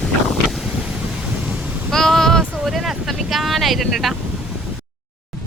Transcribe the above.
അപ്പോൾ സൂര്യൻ അസ്തമിക്കാനായിട്ടുണ്ട് കേട്ടോ.